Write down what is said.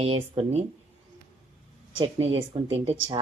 వేసుకుని చట్నీ చేసుకుని తింటే చాలా.